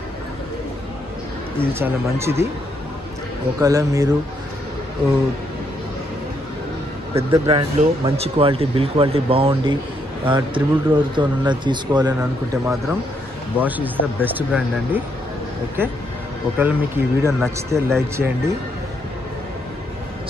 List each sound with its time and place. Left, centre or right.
1.6 s speech: centre
3.5 s speech: centre
7.2 s speech: centre
16.5 s speech: centre